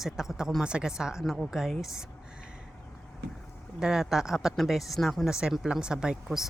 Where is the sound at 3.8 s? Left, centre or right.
Centre.